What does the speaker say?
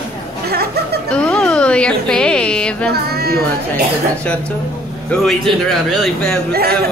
Ooh, your fave. You want to try a cookie shot too? Oh, he turned around really fast with that one.